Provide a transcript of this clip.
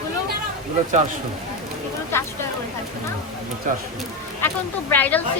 এগুলো 400। এগুলো 400 টাকা করে থাকবে না? এগুলো 400। এখন তো ব্রাইডাল।